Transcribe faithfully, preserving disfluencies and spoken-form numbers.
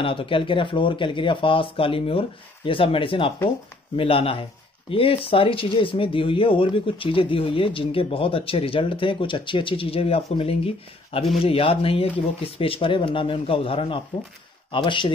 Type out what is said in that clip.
तो calcarea fluor, calcarea phos, kali mur, ये सब मेडिसिन आपको मिलाना है। ये सारी चीजें इसमें दी हुई है और भी कुछ चीजें दी हुई है जिनके बहुत अच्छे रिजल्ट थे। कुछ अच्छी अच्छी चीजें भी आपको मिलेंगी। अभी मुझे याद नहीं है कि वो किस पेज पर है, वरना मैं उनका उदाहरण आपको अवश्य।